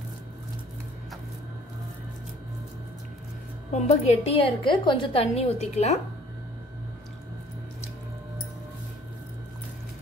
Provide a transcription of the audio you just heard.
ரொம்ப கெட்டியாக இருக்குது, கொஞ்சம் தண்ணி ஊற்றிக்கலாம்.